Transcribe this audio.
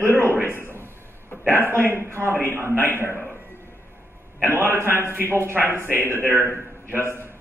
Literal racism. That's playing comedy on nightmare mode. And a lot of times people try to say that they're just